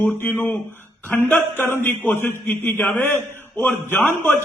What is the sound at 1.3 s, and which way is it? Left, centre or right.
A man's voice, left.